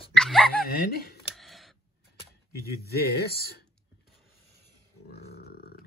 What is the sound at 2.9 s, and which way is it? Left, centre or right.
Speech, left.